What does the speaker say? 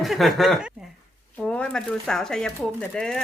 เนี่ยโอ้ยมาดูสาวชัยภูมิเด้อเด้อ